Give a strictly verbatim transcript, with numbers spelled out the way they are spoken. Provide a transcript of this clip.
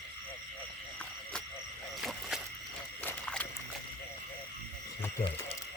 เสียใจ